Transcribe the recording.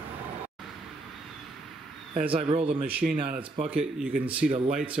As I roll the machine on its bucket, you can see the lights